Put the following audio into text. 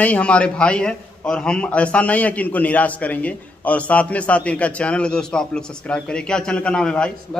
नहीं, हमारे भाई है और हम ऐसा नहीं है कि इनको निराश करेंगे। और साथ में साथ इनका चैनल है दोस्तों, आप लोग सब्सक्राइब करिए। क्या चैनल का नाम है भाई?